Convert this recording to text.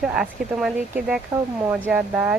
আজকে তোমাদেরকে দেখাও মজাদার।